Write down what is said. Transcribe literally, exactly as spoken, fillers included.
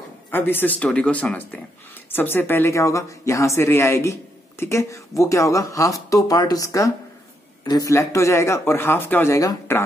अब इस स्टोरी को समझते हैं। सबसे पहले क्या होगा, यहां से रे आएगी, ठीक है, वो क्या होगा, हाफ तो पार्ट उसका रिफ्लेक्ट हो जाएगा और हाफ क्या हो जाएगा, ट्रांस।